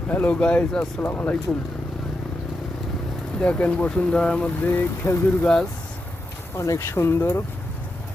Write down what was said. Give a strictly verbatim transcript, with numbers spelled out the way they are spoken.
Hello guys, আসসালামু আলাইকুম। দেখেন বসুন্ধরার মধ্যে খেজুর গাছ অনেক সুন্দর।